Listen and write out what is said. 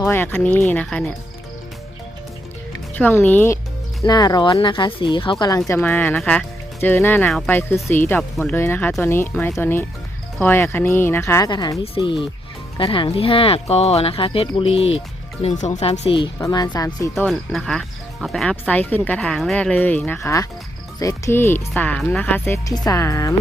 พลอยอัคนีนะคะเนี่ย ช่วงนี้หน้าร้อนนะคะ สีเขากำลังจะมานะคะ เจอหน้าหนาวไปคือสี drop หมดเลยนะคะ ตัวนี้ไม้ตัวนี้พลอยอัคนีนะคะ กระถางที่ 4 กระถางที่ 5กอนะคะ เพชรบุรี 1 2 3 4 ประมาณ 3-4 ต้นนะคะ เอาไป up size ขึ้นกระถางได้เลยนะคะ เซตที่ 3 นะคะ เซตที่